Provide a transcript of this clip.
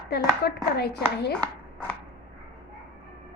त्याला कट करायचे आहे.